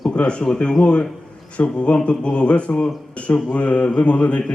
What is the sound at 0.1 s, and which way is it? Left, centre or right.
Speech, left.